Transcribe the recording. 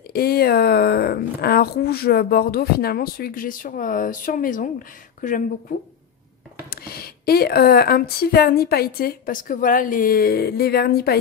Et un rouge bordeaux finalement, celui que j'ai sur mes ongles, que j'aime beaucoup. Et un petit vernis pailleté, parce que voilà, les vernis pailletés.